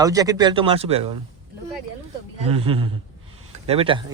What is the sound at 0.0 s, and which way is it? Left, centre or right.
Speech, centre.